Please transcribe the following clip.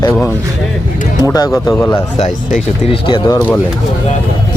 এবং মোটা কত গলা সাইজ, 130 টাকা দর বলে।